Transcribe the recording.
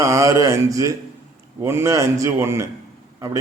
65151.